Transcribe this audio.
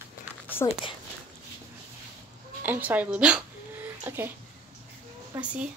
It's like, I'm sorry, Bluebell. Okay. Let's see.